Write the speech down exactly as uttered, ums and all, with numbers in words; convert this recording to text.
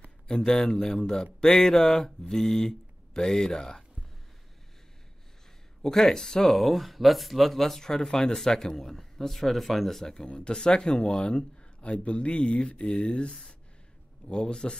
And then lambda beta V beta. Okay, so let's let, let's try to find the second one. Let's try to find the second one. The second one, I believe, is, what was the